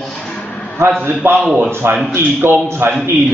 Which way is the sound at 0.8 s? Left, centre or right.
Right.